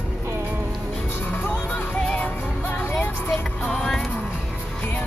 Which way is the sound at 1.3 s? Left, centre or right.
Left.